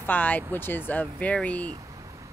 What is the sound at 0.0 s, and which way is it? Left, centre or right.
Speech, left.